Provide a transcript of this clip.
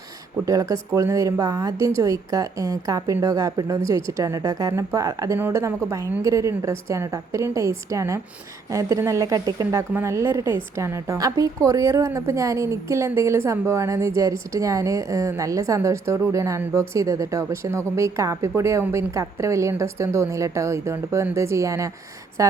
കുട്ടികളൊക്കെ സ്കൂളിൽ നിന്ന് വരുമ്പോൾ ആദ്യം ചോദിക്കുക കാപ്പിയുണ്ടോ കാപ്പിയുണ്ടോ എന്ന് ചോദിച്ചിട്ടാണ് കേട്ടോ. കാരണം ഇപ്പോൾ അതിനോട് നമുക്ക് ഭയങ്കര ഒരു ഇൻട്രസ്റ്റാണ് കേട്ടോ. അത്രയും ടേസ്റ്റാണ്. ഇത്തിരി നല്ല കട്ടിക്ക് ഉണ്ടാക്കുമ്പോൾ നല്ലൊരു ടേസ്റ്റാണ് കേട്ടോ. അപ്പോൾ ഈ കൊറിയർ വന്നപ്പോൾ ഞാൻ എനിക്കുള്ള എന്തെങ്കിലും സംഭവമാണെന്ന് വിചാരിച്ചിട്ട് ഞാൻ നല്ല സന്തോഷത്തോടു കൂടിയാണ് അൺബോക്സ് ചെയ്തത് കേട്ടോ. പക്ഷേ നോക്കുമ്പോൾ ഈ കാപ്പിപ്പൊടി ആകുമ്പോൾ എനിക്ക് അത്ര വലിയ ഇൻട്രസ്റ്റ് ഒന്നും തോന്നിയില്ല കേട്ടോ. ഇതുകൊണ്ട് ഇപ്പോൾ എന്ത് ചെയ്യാനാ.